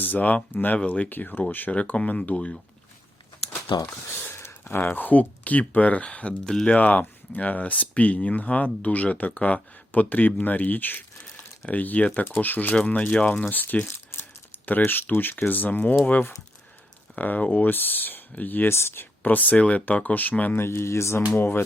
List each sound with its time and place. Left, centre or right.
0.0 s speech: left
1.7 s speech: left
4.6 s speech: left
6.4 s speech: centre
6.7 s speech: left
12.9 s speech: left
14.8 s speech: left
17.2 s speech: left
18.7 s speech: left
19.2 s speech: left
20.6 s speech: left
21.3 s speech: left